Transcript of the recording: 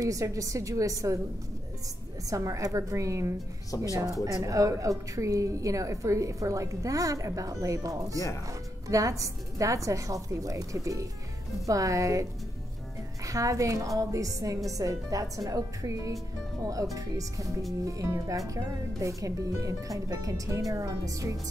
Trees are deciduous, so some are evergreen. Some are softwood, an some are hard. Oak tree. You know, if we're like that about labels, that's a healthy way to be. But having all these things that's an oak tree, well, oak trees can be in your backyard. They can be in kind of a container on the street.